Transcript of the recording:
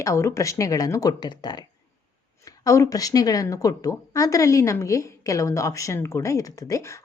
ಅವರು ಪ್ರಶ್ನೆಗಳನ್ನು ಕೊಟ್ಟಿರ್ತಾರೆ. ಅವರು ಪ್ರಶ್ನೆಗಳನ್ನು ಕೊಟ್ಟು ಅದರಲ್ಲಿ ನಮಗೆ ಕೆಲವೊಂದು ಆಪ್ಷನ್ ಕೂಡ ಇರ್ತದೆ.